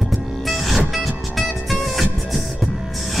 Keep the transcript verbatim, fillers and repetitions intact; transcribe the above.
(no speech)